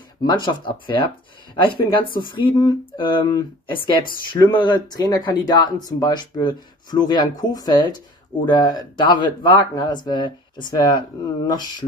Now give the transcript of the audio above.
Mannschaft abfärbt. Ja, ich bin ganz zufrieden. Es gäbe schlimmere Trainerkandidaten, zum Beispiel Florian Kohfeldt oder David Wagner. Das wär noch schlimmer.